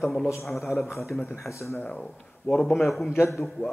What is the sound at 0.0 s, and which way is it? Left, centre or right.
Speech, centre.